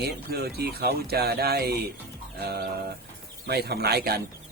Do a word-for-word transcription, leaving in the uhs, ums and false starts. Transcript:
เพื่อที่เขาจะได้ เอ่อ ไม่ทำร้ายกัน